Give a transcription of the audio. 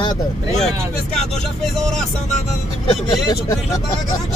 Nada. O pescador já fez a oração no limite, o trem já tá garantido.